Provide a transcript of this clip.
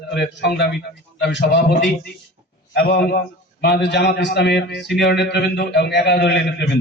সংগ্রামী সভাপতি এবং বাংলাদেশ জামাত ইসলামের সিনিয়র নেতৃবৃন্দ এবং 11 দলীয় নেতৃবৃন্দ।